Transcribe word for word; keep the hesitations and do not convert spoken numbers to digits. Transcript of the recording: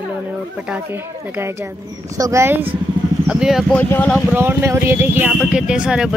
और पटाखे लगाए जाते हैं। सो गाइस अभी मैं पहुंचने वाला हूँ ग्राउंड में और ये देखिए यहाँ पर कितने सारे।